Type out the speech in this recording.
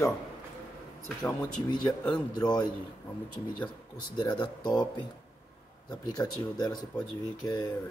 Ó, isso aqui é uma multimídia Android, uma multimídia considerada top. O aplicativo dela você pode ver que é